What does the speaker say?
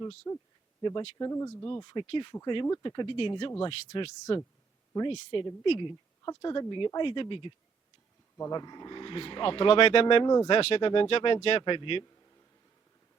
Dursun ve başkanımız bu fakir fukarayı mutlaka bir denize ulaştırsın. Bunu isterim bir gün, haftada bir gün, ayda bir gün. Vallahi biz Abdullah Bey'den memnunuz. Her şeyden önce ben CHP'liyim.